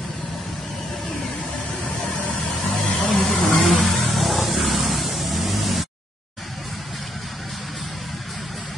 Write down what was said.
(no speech)